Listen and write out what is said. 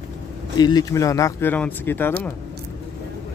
50 million naqd beraman desa ketadimi?